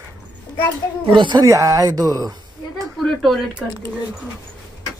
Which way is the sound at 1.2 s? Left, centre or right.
Right.